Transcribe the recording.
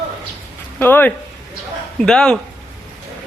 ওই দাও।